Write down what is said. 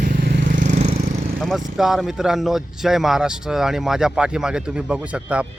नमस्कार मित्रांनो, जय महाराष्ट्र. आणि माझ्या पाठीमागे तुम्ही बघू शकता.